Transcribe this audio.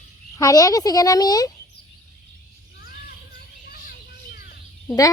হারিয়ে গেছি কেন আমি?